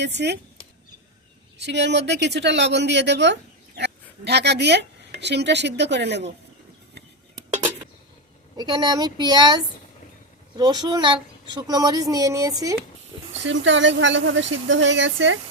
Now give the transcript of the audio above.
দিয়েছি। শিমের মধ্যে কিছুটা লবণ দিয়ে দেব। ঢাকা দিয়ে শিমটা সিদ্ধ করে নেব। এখানে আমি পেঁয়াজ, রসুন আর শুকনো মরিচ নিয়ে নিয়েছি। শিমটা অনেক ভালোভাবে সিদ্ধ হয়ে গেছে।